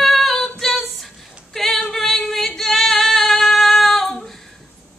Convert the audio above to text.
Just can't bring me down.